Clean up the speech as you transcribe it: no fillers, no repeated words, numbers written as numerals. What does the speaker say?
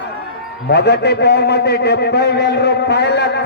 మొదటి బహుమతి 70,000 రూపాయల.